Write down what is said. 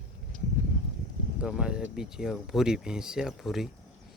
તો અમારે બીજી એક ભૂરી ભેંસ છે, આ ભૂરી.